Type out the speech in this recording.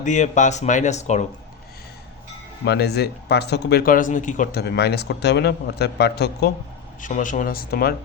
দিয়ে 5 মাইনাস করো, মানে যে পার্থক্য বের করার জন্য কী করতে হবে? মাইনাস করতে হবে না? অর্থাৎ পার্থক্য সমান সমান হচ্ছে তোমার।